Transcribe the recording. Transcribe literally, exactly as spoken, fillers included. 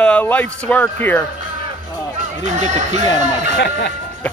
Uh, life's work here. Uh, I didn't get the key out of my pocket.